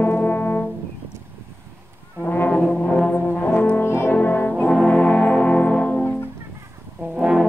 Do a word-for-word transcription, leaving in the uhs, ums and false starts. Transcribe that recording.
(no speech)